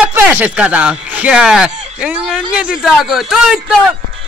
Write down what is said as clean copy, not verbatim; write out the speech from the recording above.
Перший сказав. Ха, не так, то.